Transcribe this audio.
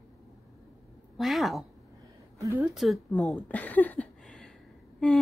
Wow, Bluetooth mode.